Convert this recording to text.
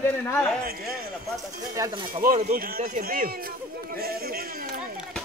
Tiene nada. Bien, bien, en la pata. Ya me acabó los dulces, usted sí es vivo.